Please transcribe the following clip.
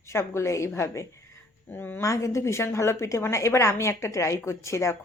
সবগুলো এইভাবে। মা কিন্তু ভীষণ ভালো পিঠে বানায়। এবার আমি একটা ট্রাই করছি, দেখো।